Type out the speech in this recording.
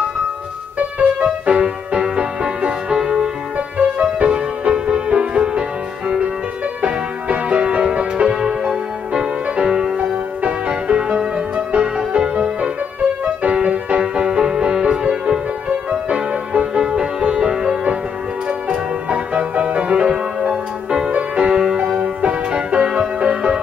(no speech)